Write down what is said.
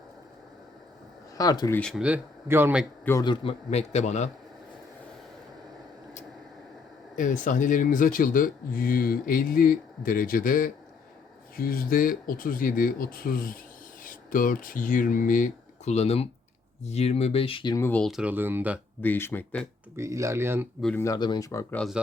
Her türlü işimi de gördürtmekte bana. Evet, sahnelerimiz açıldı. 50 derecede %37, 34, 20 kullanım 25-20 volt aralığında değişmekte. Tabii ilerleyen bölümlerde benchmark biraz daha